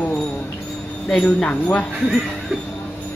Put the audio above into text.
ได้ดูหนังวะ